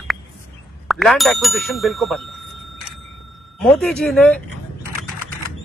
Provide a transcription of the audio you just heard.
Land acquisition bill को बदला। मोदी जी ने।